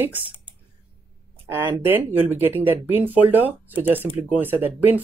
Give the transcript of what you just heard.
And then you'll be getting that bin folder. So just simply go inside that bin.